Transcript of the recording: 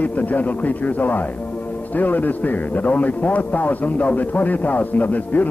Keep the gentle creatures alive. Still, it is feared that only 4,000 of the 20,000 of this beautiful